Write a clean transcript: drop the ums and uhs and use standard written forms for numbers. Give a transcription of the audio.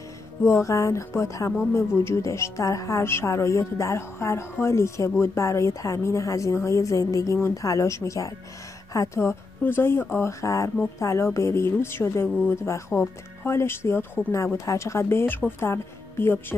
واقعا با تمام وجودش در هر شرایط و در هر حالی که بود برای تامین هزینه های زندگیمون تلاش می‌کرد. حتی روزای آخر مبتلا به ویروس شده بود و خب حالش زیاد خوب نبود. هرچقدر بهش گفتم بیا پیش.